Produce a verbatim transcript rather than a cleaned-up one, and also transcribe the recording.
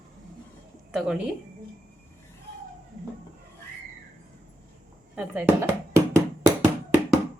ತಗೊಳ್ಳಿ. ಅರ್ಥ ಆಯ್ತಲ್ಲ?